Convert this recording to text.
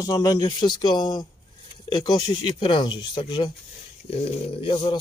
Można będzie wszystko kosić i prężyć. Także ja zaraz.